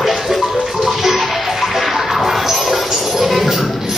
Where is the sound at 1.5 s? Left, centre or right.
Centre.